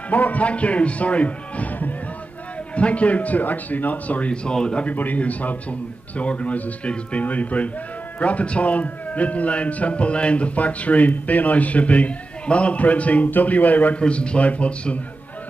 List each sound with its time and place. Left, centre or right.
0.1 s a man's voice: left
4.3 s a man's voice: left
4.8 s a man's voice: left
13.9 s a man's voice: left